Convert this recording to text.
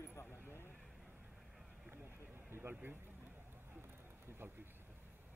Il parle plus? Il parle plus.